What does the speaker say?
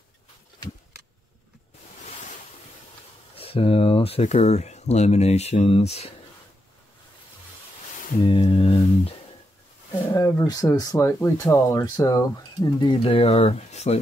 So thicker laminations and ever so slightly taller, so indeed they are slightly.